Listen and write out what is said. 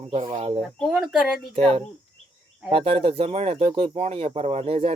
કરવા હાલે. કોણ કરે દીકરા? અત્યારે તો જમણે તો કોઈ પોણીએ પરવા ને જાય.